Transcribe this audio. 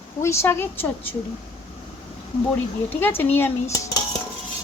পুঁই শাকের চচ্চড়ি বড়ি দিয়ে, ঠিক আছে, নিরামিষ।